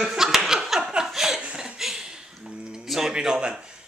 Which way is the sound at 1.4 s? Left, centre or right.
Right.